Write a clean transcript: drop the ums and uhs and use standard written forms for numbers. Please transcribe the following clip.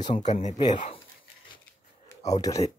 Son carne de perro. A otro le